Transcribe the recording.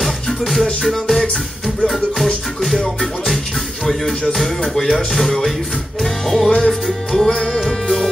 Qui peut te lâcher l'index, doubleur de croche, tricoteur névrotique, joyeux jazzeux, on voyage sur le riff. On rêve de poèmes, de